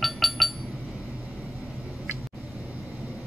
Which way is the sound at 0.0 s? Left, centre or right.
Centre.